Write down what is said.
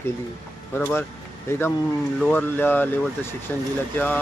केली, बरोबर, एकदम लोअर लेवलचं शिक्षण दिलं किंवा.